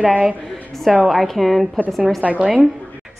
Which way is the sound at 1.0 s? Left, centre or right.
Centre.